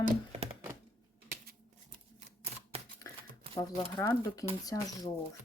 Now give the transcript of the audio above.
Павлоград до кінця жовтня.